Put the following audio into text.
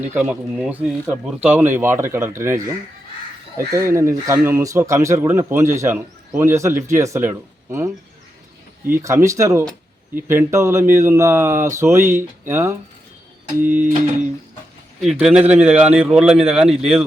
ఇక్కడ మాకు మూసి ఇక్కడ బురుతా ఉన్నాయి వాటర్ ఇక్కడ డ్రైనేజ్. అయితే నేను మున్సిపల్ కమిషనర్ కూడా నేను ఫోన్ చేశాను. ఫోన్ చేస్తే లిఫ్ట్ చేస్తలేడు. ఈ కమిషనరు ఈ పెంట్ హౌస్ల మీద ఉన్న సోయి ఈ డ్రైనేజీల మీద కానీ రోడ్ల మీద కానీ లేదు.